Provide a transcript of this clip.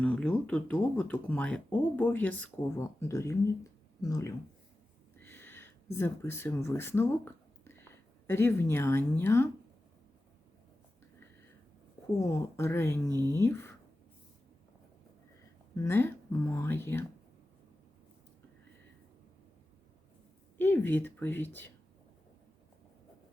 Нулю, то добуток має обов'язково дорівнювати нулю. Записуємо висновок. Рівняння коренів немає. І відповідь.